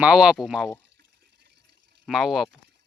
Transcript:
માવો આપું, માવો, માવો આપું.